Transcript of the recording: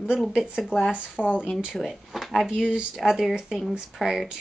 Little bits of glass fall into it. I've used other things prior to.